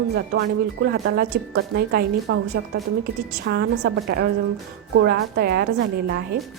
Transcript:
जातो आणि बिलकुल हाताला चिपकत नाही, काही नाही. पाहू शकता तुम्ही किती छान असा गोळा तयार झालेला आहे.